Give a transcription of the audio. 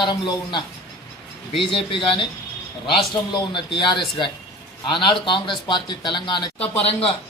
అధికారంలో ఉన్న బీజేపీ కానీ రాష్ట్రంలో ఉన్న టీఆర్ఎస్ కానీ ఆనాడు కాంగ్రెస్ పార్టీ తెలంగాణ పరంగా.